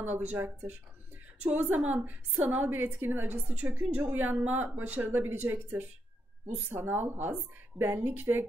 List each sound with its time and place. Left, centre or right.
0.0 s a woman's voice: right
6.7 s a woman's voice: right